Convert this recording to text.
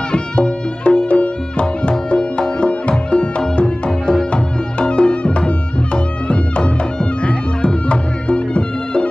(no speech)